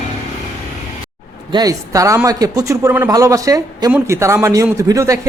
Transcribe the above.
Guys, তারা আমাকে প্রচুর পরিমাণে ভালোবাসে, এমনকি তারা আমার নিয়মিত ভিডিও দেখে।